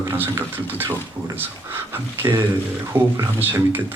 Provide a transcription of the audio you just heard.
그런 생각들도 들었고, 그래서 함께 호흡을 하면 재밌겠다.